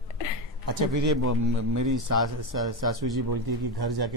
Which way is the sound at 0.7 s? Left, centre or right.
Right.